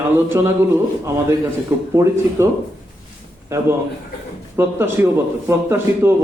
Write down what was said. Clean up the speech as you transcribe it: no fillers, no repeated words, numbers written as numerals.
আলোচনাগুলো আমাদের কাছে খুব পরিচিত এবং প্রত্যাশিত।